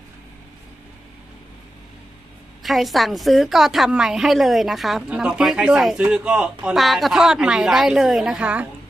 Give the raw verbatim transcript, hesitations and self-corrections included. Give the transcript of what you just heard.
ใครสั่งซื้อก็ทำใหม่ให้เลยนะคะน้ำพริกด้วย ซื้อก็ ปลาก็ทอดใหม่ได้เลยนะคะ ผม